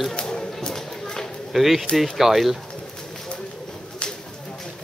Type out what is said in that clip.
Richtig geil.